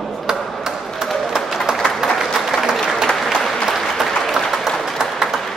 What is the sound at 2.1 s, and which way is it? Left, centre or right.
Applause, centre.